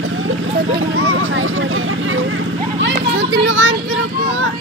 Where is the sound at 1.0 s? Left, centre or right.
Right.